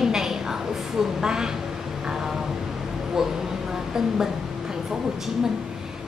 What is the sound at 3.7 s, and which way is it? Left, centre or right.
Speech, centre.